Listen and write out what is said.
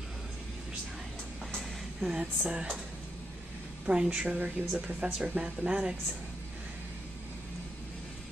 The other side. And that's Brian Schroeder. He was a professor of mathematics.